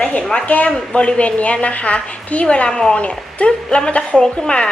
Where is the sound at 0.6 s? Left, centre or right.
Left.